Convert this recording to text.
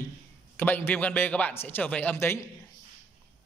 Cái bệnh viêm gan B các bạn sẽ trở về âm tính.